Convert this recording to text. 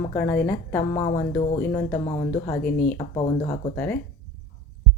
ನಾಮಕರಣ ದಿನ ತಮ್ಮ ಒಂದು, ಇನ್ನೊಂದು ತಮ್ಮ ಒಂದು, ಹಾಗೆಯೇ ಅಪ್ಪ ಒಂದು ಹಾಕೋತಾರೆ.